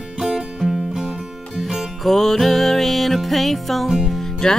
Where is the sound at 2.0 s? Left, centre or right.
Centre.